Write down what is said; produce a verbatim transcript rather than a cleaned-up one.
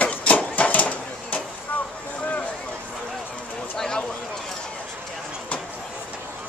Like I wasn't.